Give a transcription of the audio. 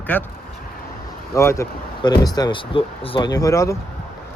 Давайте перемістимося до заднього ряду.